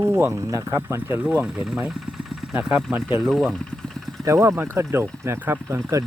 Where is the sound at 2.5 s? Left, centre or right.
Right.